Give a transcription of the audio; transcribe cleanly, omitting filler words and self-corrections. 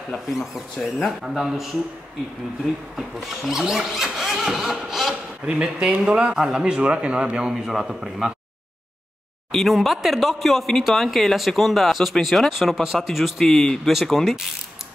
La prima forcella, andando su il più dritti possibile, rimettendola alla misura che noi abbiamo misurato prima. In un batter d'occhio ho finito anche la seconda sospensione, sono passati giusti 2 secondi.